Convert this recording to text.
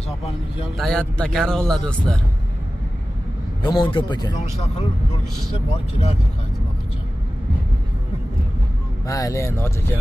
Toyota Corolla do'stlar. Yomon ko'p ekan. Nonushta qilib yo'lga chiqsa bor kelardik qaytib vaqtincha. Mayli endi hoji aka.